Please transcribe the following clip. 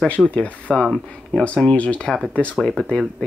Especially with your thumb. You know, some users tap it this way, but they